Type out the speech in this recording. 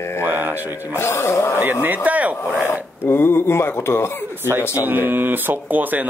怖い話をいきました。いや、ネタよこれ。うまいこと言い出したんで。最近即効性。